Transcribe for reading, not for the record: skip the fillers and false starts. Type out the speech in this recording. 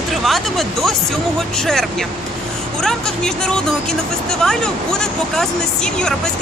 Триватиме до 7 червня. У рамках міжнародного кінофестивалю буде показано сім європейських.